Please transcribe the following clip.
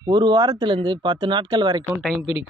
ஒரு வாரத்துலேருந்து 10 நாட்கள் வரைக்கும் டைம் பிடிக்கும்.